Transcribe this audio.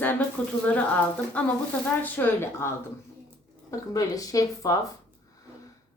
Beslenme kutuları aldım ama bu sefer şöyle aldım. Bakın böyle şeffaf.